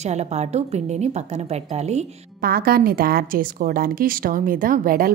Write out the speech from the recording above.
నిమిషాల పాటు పిండిని పక్కన పెట్టాలి. పాకాన్ని తయారు చేసుకోవడానికి స్టవ్ మీద వెడల్పాటి